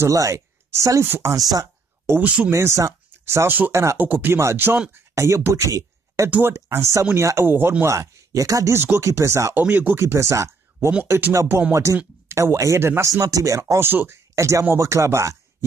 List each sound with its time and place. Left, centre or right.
0.0 s speech: right
2.2 s speech: centre
2.5 s speech: right
4.0 s speech: right
6.3 s speech: right
7.8 s speech: right
8.7 s speech: right
9.6 s speech: right
11.1 s speech: right
11.7 s speech: right
13.1 s speech: right
13.7 s speech: right
14.3 s speech: right